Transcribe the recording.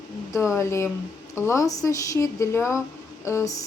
Далі ласощі для.